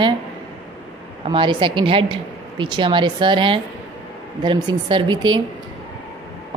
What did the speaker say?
हैं हमारे second head, पीछे हमारे सर हैं, धर्म सिंह सर भी थे।